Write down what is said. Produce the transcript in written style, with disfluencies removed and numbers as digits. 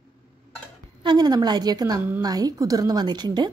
അങ്ങനെ നമ്മൾ അരിയൊക്കെ നന്നായി കുതിർന്ന് വന്നിട്ടുണ്ട്.